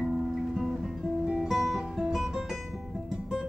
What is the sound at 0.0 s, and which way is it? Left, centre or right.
Music, centre.